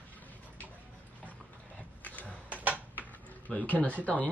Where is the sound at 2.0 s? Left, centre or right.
Left.